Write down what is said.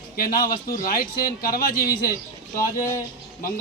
કે ના, વસ્તુ રાઈટ છે અને કરવા જેવી છે. તો આજે મંગળ.